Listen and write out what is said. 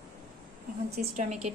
এখন চিজটা আমি কেটে।